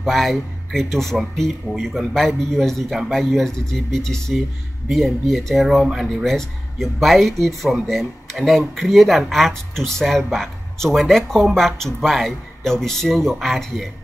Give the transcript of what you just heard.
Buy crypto from people. You can buy BUSD, you can buy USDT, BTC, BNB, Ethereum, and the rest. You buy it from them and then create an ad to sell back. So when they come back to buy, they'll be seeing your ad here.